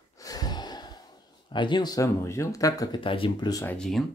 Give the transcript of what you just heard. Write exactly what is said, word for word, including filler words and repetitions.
Один санузел, так как это один плюс один.